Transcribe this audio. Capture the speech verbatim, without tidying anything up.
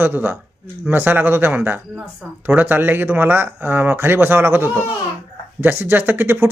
होत होता, नसा लागत होत्या म्हणता. नसा. थोडं चालले की तुम्हाला अं, खाली बसावं लागत होतं. जास्तीत जास्त किती फूट?